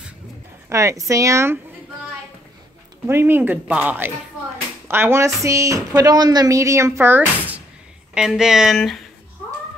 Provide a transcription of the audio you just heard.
All right, Sam. Goodbye. What do you mean goodbye? I want to see, put on the medium first, and then.